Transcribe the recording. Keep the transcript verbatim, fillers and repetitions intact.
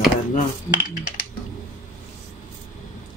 Ano? Mm.